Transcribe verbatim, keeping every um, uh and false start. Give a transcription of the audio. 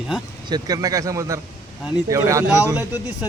हा. शेतकऱ्यांना काय समजणार? आणि एवढ्या आतमधून. लावलाय तो दिसत.